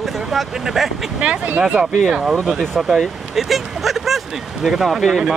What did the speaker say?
45ක් වෙන්න බෑනේ. නෑ සර්, අපි අවුරුදු 37යි. ඉතින් මොකද ප්‍රශ්නේ? ඒක තමයි අපි.